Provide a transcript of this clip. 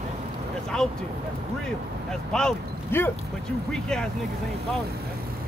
That's out there. That's real. That's bout it. Yeah. But you weak ass niggas ain't bout it, man.